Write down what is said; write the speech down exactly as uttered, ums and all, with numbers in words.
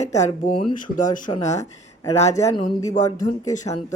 তার বোন সুদর্শনা রাজা নন্দীবর্ধনকে শান্ত।